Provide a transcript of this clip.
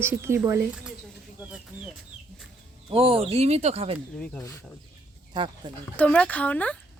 কি বলে। ও রিমি তো খাবে না। রিমি খাবে না, খাবে না। থাক তাহলে। তোমরা খাও না?